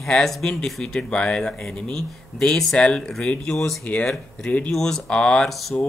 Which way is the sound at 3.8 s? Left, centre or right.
Left.